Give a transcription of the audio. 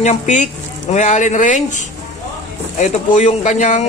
Kanyang peak, may allen wrench. Ito po yung kanyang